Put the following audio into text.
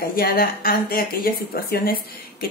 Callada ante aquellas situaciones que